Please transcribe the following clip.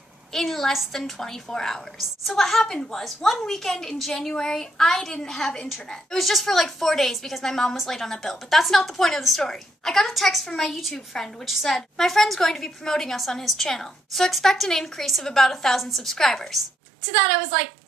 In less than 24 hours. So what happened was, one weekend in January, I didn't have internet. It was just for like 4 days because my mom was late on a bill, but that's not the point of the story. I got a text from my YouTube friend which said, my friend's going to be promoting us on his channel, so expect an increase of about 1,000 subscribers. To that I was like,